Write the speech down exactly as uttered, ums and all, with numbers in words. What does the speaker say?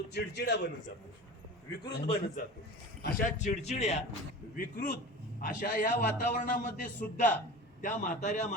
चिडचिडा बनत जातो, विकृत बनत जातो. अशा चिडचिड्या, विकृत अशा ह्या वातावरणामध्ये सुद्धा त्या म्हाताऱ्या.